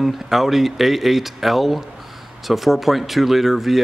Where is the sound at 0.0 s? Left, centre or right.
Centre.